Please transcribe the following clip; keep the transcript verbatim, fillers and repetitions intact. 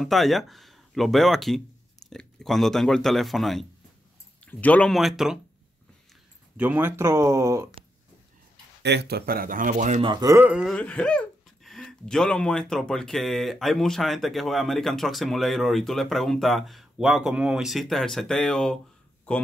Pantalla. Los veo aquí cuando tengo el teléfono ahí. Yo lo muestro. Yo muestro esto. Espera, déjame ponerme aquí. Yo lo muestro porque hay mucha gente que juega American Truck Simulator y tú les preguntas: "Wow, ¿cómo hiciste el seteo?"